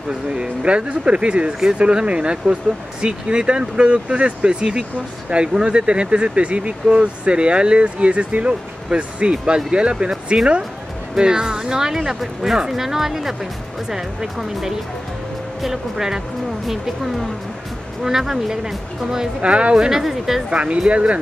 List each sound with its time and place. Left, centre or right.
0.3 s speech: right
19.4 s speech: right; by 20.4 s centre
20.4 s speech: right